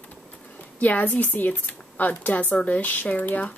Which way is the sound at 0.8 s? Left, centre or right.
Left.